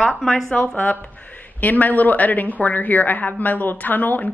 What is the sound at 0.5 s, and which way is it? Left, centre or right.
Speech, left.